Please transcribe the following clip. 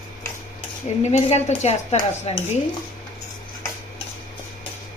ఎండుమిరగాయలతో చేస్తారు అసలు అండి.